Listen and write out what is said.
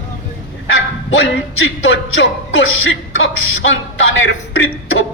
এক বঞ্চিত যোগ্য শিক্ষক সন্তানের বৃদ্ধ।